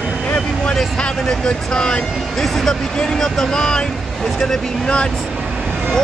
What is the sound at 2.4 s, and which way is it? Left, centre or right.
Speech, centre.